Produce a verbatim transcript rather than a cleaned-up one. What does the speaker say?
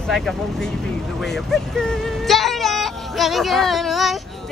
Like a T V, the way of Dirty! Gonna get away.